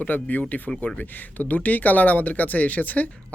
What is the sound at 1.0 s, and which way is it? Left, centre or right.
Speech, left.